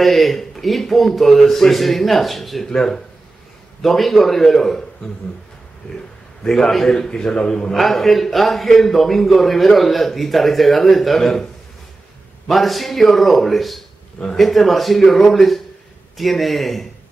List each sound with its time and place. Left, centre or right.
0.0 s a man's voice: centre
2.6 s a man's voice: centre
6.4 s a man's voice: centre
7.7 s a man's voice: centre
12.4 s a man's voice: centre